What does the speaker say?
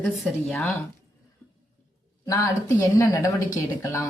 சரியா? நான் அடுத்து என்ன நடவடிக்கை எடுக்கலாம்?